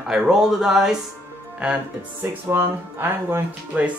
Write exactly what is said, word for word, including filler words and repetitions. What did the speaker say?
I roll the dice and it's six one. I'm going to place